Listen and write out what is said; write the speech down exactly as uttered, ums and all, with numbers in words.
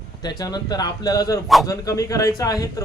त्याच्यानंतर आपल्याला जर वजन कमी करायचं आहे तर.